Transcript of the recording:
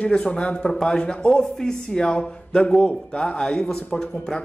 Direcionado para a página oficial da Gol, tá? Aí você pode comprar.